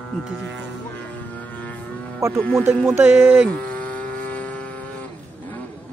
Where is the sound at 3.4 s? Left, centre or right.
Centre.